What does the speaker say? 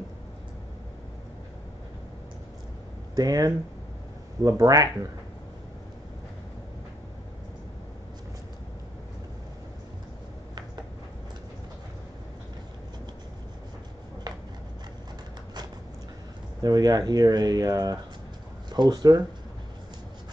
Dan LeBratton. Then we got here a poster.